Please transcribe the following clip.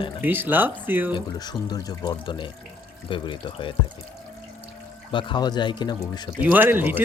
Fish loves you. এগুলো সৌন্দর্য বর্ধনে ব্যবহৃত হয়ে থাকে বা খাওয়া যায় কিনা ভবিষ্যতে। You are a little.